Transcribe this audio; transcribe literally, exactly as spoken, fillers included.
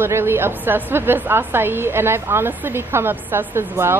Literally obsessed with this acai, and I've honestly become obsessed as well.